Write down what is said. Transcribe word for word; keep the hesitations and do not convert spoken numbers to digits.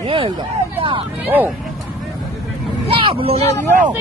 Mierda. Oh. Diablo le dio.